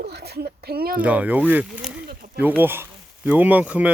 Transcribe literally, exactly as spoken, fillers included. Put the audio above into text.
것 같은데 백 년. 야, 여기 요거 요만큼의.